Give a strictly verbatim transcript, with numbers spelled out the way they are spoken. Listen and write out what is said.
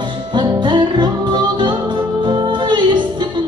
Под дорогою.